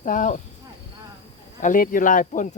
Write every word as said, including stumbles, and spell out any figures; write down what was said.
เจ้าอลิสอยู่ลายป่น。